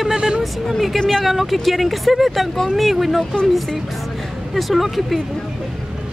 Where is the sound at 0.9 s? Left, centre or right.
Centre.